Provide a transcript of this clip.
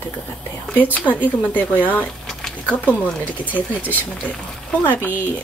될 것 같아요. 배추만 익으면 되고요. 거품은 이렇게 제거해 주시면 되고, 홍합이.